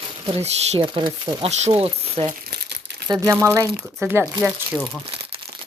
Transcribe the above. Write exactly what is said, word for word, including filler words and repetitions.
При- Ще присил. А що це? Це для маленького. Це для, для чого?